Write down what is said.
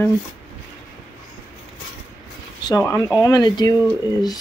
So all I'm gonna do is